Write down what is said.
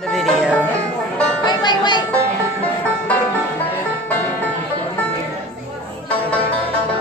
The video. Wait, wait, wait.